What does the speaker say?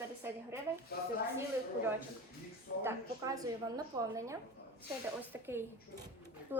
50 гривень за цілий кульочок. Так, показую вам наповнення. Це йде ось такий.